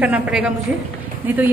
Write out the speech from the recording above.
करना पड़ेगा मुझे, नहीं तो ये।